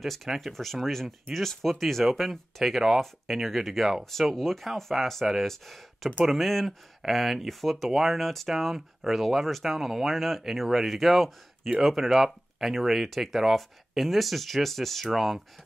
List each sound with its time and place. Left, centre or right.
0.0 s speech: centre